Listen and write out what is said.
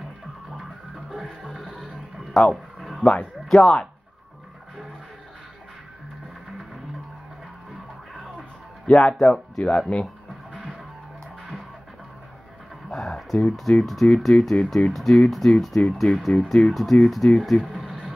Oh my god. Yeah, don't do that to me. Do do do do do do do do do do do do do do do do.